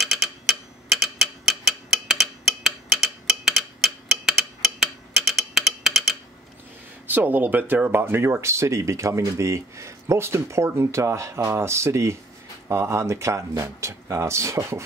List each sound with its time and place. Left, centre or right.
0.0 s tick-tock: centre
3.5 s a sound: centre
7.1 s speech: right